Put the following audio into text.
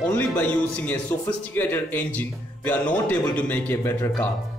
Only by using a sophisticated engine, we are not able to make a better car.